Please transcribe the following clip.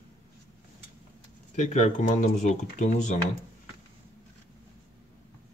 Tekrar kumandamızı okuttuğumuz zaman.